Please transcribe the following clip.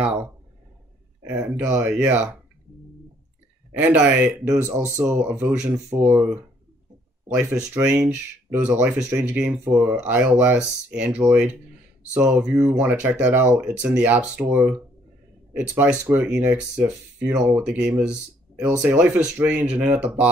Now. And yeah. And there's also a version for Life is Strange. There's a Life is Strange game for iOS, Android. So if you want to check that out, it's in the App Store. It's by Square Enix. If you don't know what the game is, it'll say Life is Strange, and then at the